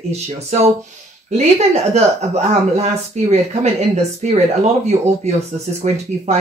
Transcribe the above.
Issue. So leaving the last period, coming in this period, a lot of you Ophiuchus is going to be